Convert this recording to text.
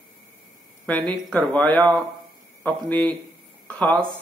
मैंने करवाया अपने खास।